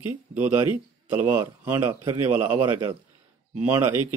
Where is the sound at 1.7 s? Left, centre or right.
Centre.